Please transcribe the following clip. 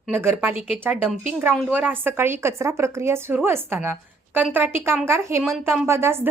नगरपालिकेच्या डम्पिंग ग्राउंडवर आज सकाळी कचरा प्रक्रिया सुरू असताना कंत्राटी कामगार हेमंत अंबादास.